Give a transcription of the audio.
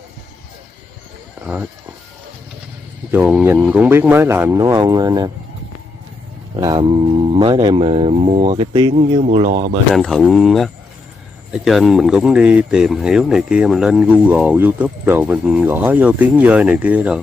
Đó. Chuồng nhìn cũng biết mới làm đúng không anh em? Làm mới đây mà mua cái tiếng với mua loa bên anh Thuận á. Ở trên mình cũng đi tìm hiểu này kia, mình lên Google, YouTube rồi mình gõ vô tiếng dơi này kia rồi.